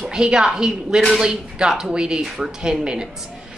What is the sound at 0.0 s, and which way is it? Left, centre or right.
A woman's voice, centre.